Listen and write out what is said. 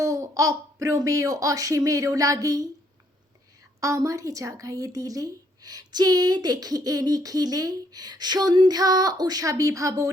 অপ্রমেয় অসীমেরও লাগি। আমারে জাগায়ে দিলে, চেয়ে দেখি এ নিখিলে সন্ধ্যা উষা বিভাবরী।